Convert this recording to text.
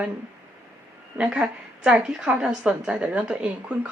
น นะคะ จากที่เขาจะสนใจแต่เรื่องตัวเองคุณ